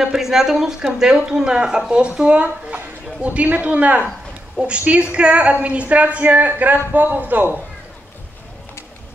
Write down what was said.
Признателност към делото на апостола от името на Общинска администрация град Бобов дол.